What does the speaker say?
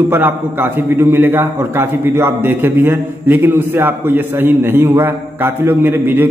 पर आपको काफ़ी वीडियो मिलेगा और काफ़ी वीडियो आप देखे भी हैं, लेकिन उससे आपको ये सही नहीं हुआ। काफ़ी लोग मेरे वीडियो।